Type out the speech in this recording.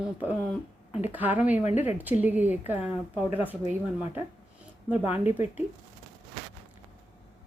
అంటే కారం వేయమండి, red chilli powder అసలు వేయమన్నమాట. మరి బాండీ పెట్టి.